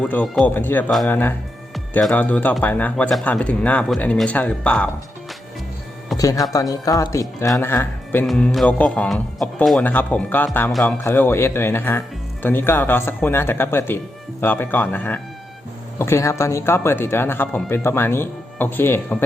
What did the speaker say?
โลโก้เป็นที่เรียบร้อยแล้วนะ เดี๋ยวเราดูต่อไปนะ ว่าจะผ่านไปถึงหน้า Boot Animation หรือเปล่า โอเคครับ ตอนนี้ก็ติดแล้วนะฮะ เป็นโลโก้ของ Oppo นะครับผมก็ตาม ROM Color OS เลยนะฮะ ตัวนี้ก็รอสักครู่นะ แต่ก็เปิดติด รอไปก่อนนะฮะ โอเคครับ ตอนนี้ก็เปิดติดแล้วนะครับผมเป็นประมาณนี้ โอเคผม